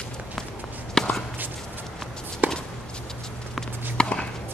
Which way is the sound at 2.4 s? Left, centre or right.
Right.